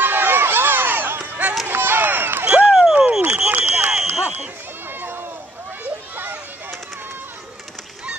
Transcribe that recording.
Woo!